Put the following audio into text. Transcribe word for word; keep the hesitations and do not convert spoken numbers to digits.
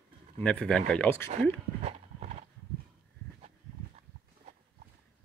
Näpfe werden gleich ausgespült.